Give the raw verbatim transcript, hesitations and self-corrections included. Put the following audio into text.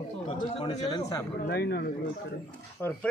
तो पानी चलन साफ। लाइन वाले। और।